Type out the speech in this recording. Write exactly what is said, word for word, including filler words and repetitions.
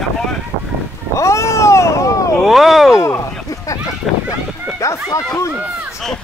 Oh! Wow! Das war Kunst!